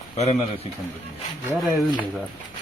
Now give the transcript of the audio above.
வேற என்ன ரெஸ்ட்ரிக்ஷன் இருக்கு? வேறு எதுவும் இல்லை சார்.